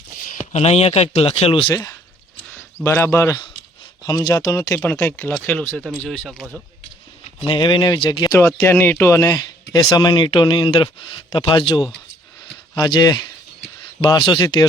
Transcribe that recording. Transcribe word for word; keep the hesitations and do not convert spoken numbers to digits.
અને અહીંયા કંઈક લખેલું છે, બરાબર સમજાતું નથી પણ કંઈક લખેલું છે, તમે જોઈ શકો છો. અને એવી ને એવી જગ્યા તો અત્યારની ઈંટો અને એ સમયની ઈંટોની અંદર તફાવત જુઓ. આજે બારસોથી તેર.